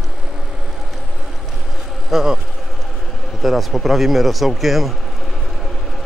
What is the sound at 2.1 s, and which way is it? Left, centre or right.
Speech, centre.